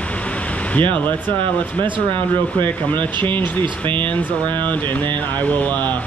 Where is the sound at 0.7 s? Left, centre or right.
Left.